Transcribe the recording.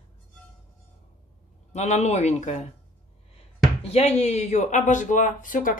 Но она новенькая. Я ей ее обожгла, все как